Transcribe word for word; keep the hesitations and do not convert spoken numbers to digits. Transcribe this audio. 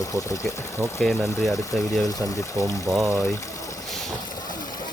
போட்டிருக்கு. ஓகே, நன்றி. அடுத்த வீடியோவில் சந்திப்போம். பாய்.